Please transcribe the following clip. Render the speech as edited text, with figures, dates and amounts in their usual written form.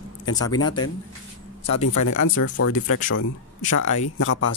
And sabi natin, sa ating final answer for deflection, siya ay nakapasok.